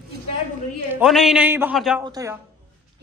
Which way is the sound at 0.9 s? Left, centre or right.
Centre.